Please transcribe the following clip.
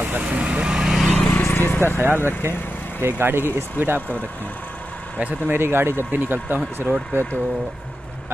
तो इस चीज़ का ख्याल रखें कि गाड़ी की स्पीड आप कम रखें। वैसे तो मेरी गाड़ी जब भी निकलता हूँ इस रोड पे तो।